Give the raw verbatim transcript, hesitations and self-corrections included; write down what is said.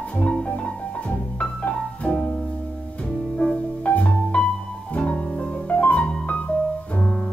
(no speech)